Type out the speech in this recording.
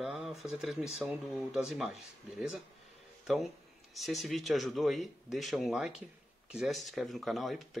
Fazer a transmissão das imagens, beleza? Então, se esse vídeo te ajudou aí, deixa um like, quiser se inscreve no canal aí para